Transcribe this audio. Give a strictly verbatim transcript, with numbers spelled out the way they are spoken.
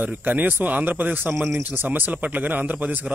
కనీసం ఆంధ్రప్రదేశ్కి సంబంధించిన సమస్యల పట్ల కానీ ఆంధ్రప్రదేశ్.